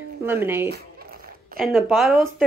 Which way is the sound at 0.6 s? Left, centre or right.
Right.